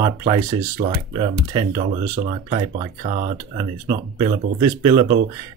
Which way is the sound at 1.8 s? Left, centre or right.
Right.